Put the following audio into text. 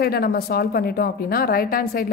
சைடை நம்ம சால்வ் பண்ணிட்டோம் அப்படின்னா ரைட் ஹேண்ட் சைடில்.